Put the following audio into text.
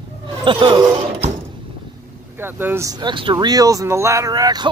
Got those extra reels in the ladder rack.